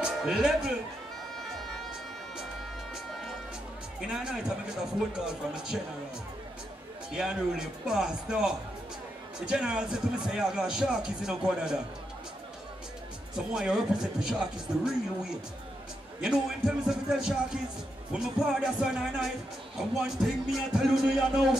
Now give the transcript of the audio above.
Level. In a night, I get a phone call from the general. The unruly boss, dog. The general said to me, say, I got Sharkies in a corner. So why you represent the Sharkies the real way? You know when tell me to tell Sharkies, when my party Sunday night, and one thing me I tell you, you know.